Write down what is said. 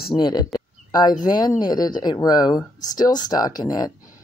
Knitted. I then knitted a row, still stockinette,